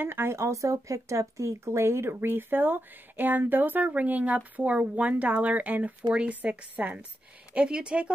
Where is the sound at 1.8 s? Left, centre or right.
Right.